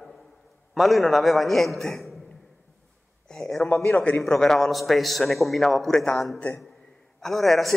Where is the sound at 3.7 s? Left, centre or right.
Left.